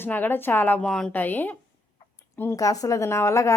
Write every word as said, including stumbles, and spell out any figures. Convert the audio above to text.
కూడా చాలా బాగుంటాయి. ఇంకా అసలు అది నా వల్ల కాదు.